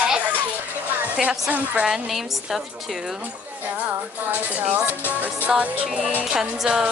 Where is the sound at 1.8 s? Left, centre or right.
Centre.